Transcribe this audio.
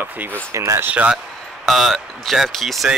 If he was in that shot. Jeff Kisei